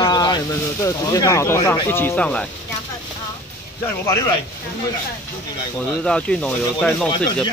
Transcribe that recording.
你们这个时间刚好都一起上来。我知道俊龙有在弄自己的。